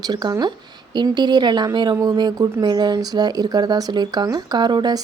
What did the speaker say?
வச்சுருக்காங்க. இன்டீரியர் எல்லாமே ரொம்பவுமே குட் மெயின்டெனன்ஸில் இருக்கிறதா சொல்லியிருக்காங்க. காரோட.